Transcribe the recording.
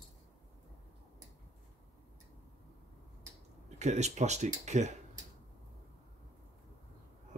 Get this plastic.